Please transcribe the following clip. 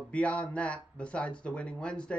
Beyond that, besides the Winning Wednesday,